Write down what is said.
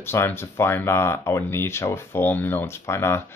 Time to find our niche, our form, you know, to find our